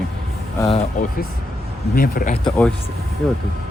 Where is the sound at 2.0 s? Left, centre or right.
Left.